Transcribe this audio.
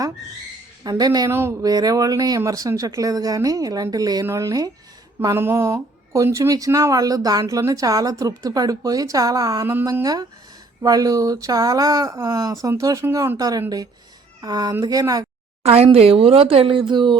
అంటే నేను వేరే వాళ్ళని విమర్శించట్లేదు, కానీ ఇలాంటి లేని వాళ్ళని మనము కొంచెం ఇచ్చినా వాళ్ళు దాంట్లోనే చాలా తృప్తి పడిపోయి చాలా ఆనందంగా వాళ్ళు చాలా సంతోషంగా ఉంటారండి. అందుకే నాకు ఆయనది ఏ ఊరో తెలీదు.